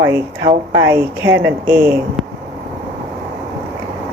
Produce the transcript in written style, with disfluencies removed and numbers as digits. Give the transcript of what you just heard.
อยเขาไปแค่นั้นเอง